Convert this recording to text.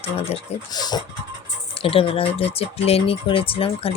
তোমাদেরকে। এটা ব্লাউজ হচ্ছে প্লেনই করেছিলাম খালি।